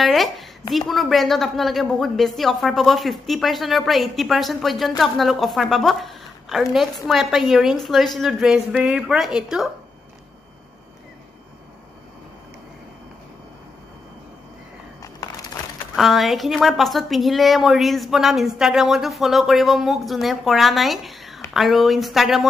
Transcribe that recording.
যিকোনো ব্ৰেণ্ডত আপোনালোকে বহুত বেছি অফাৰ পাব, 50%ৰ পৰা 80% পৰ্যন্ত আপোনালোক অফাৰ পাব। আৰু নেক্সট মই এটা ইয়েৰিংছ লৈছিলোঁ ড্ৰেছবেৰীৰ পৰা, এইটো। এইখিনি মই পাছত পিন্ধিলে মই ৰিলচ বনাম, ইনষ্টাগ্ৰামতো ফ'ল' কৰিব মোক যোনে কৰা নাই, আৰু ইনষ্টাগ্ৰামত।